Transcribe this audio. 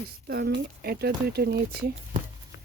তো আমি এটা দুইটা নিয়েছি।